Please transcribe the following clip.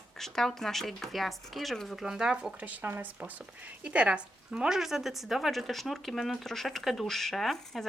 Kształt naszej gwiazdki, żeby wyglądała w określony sposób. I teraz możesz zadecydować, że te sznurki będą troszeczkę dłuższe. Ja